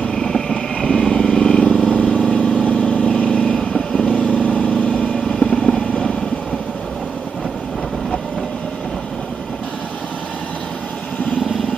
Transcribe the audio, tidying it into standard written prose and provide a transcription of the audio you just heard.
(no speech)